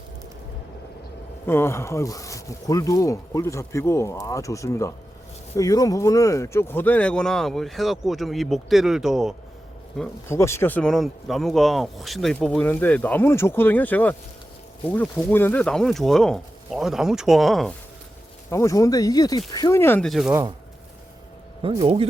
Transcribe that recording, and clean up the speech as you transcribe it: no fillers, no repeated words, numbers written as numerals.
아이고, 골도 잡히고, 아, 좋습니다. 이런 부분을 좀 걷어내거나 뭐 해갖고 좀 이 목대를 더 부각시켰으면은 나무가 훨씬 더 이뻐 보이는데, 나무는 좋거든요. 제가 거기서 보고 있는데 나무는 좋아요. 아, 나무 좋아. 나무 좋은데 이게 되게 표현이 안 돼, 제가. 여기도.